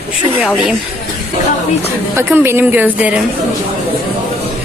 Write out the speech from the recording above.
Şunu bir alayım. Bakın benim gözlerim.